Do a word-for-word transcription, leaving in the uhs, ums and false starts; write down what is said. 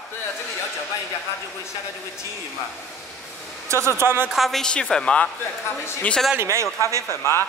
对啊，这个也要搅拌一下，它就会下盖就会均匀嘛。这是专门咖啡细粉吗？对，咖啡细粉。你现在里面有咖啡粉吗？